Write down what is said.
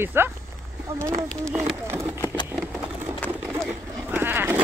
있어? 어, 맹고 두 개 있어. 와.